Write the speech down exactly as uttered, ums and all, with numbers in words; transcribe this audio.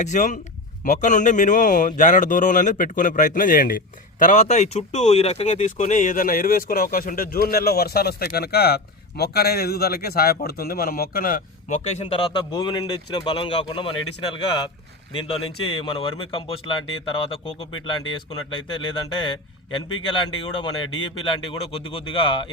Maximum మొక్క నుండి minimum జానడు దూరంలో అనేది పెట్టుకునే ప్రయత్నం చేయండి. తర్వాత ఈ చుట్టూ ఈ రకంగా తీసుకొని ఏదైనా ఎరువు వేసుకునే అవకాశం ఉంటే జూన్ నెలలో వర్షాలు వస్తాయి కనుక మొక్క అనేది ఎదుగుదలకి సహాయపడుతుంది. మన మొక్కను మొక్క వేసిన తర్వాత భూమి నుండి ఇచ్చిన బలం కాకుండా మన ఎడిషనల్గా దీంట్లో నుంచి మన వర్మి కంపోస్ట్ లాంటి, తర్వాత కోకోపీట్ లాంటివి వేసుకున్నట్లయితే, లేదంటే ఎన్పీకే లాంటివి కూడా, మన డిఏపి లాంటివి కూడా కొద్ది కొద్దిగా.